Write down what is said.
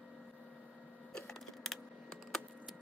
(no speech)